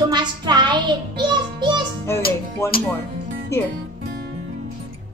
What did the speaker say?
You must try it. Yes, yes. Okay, one more. Here.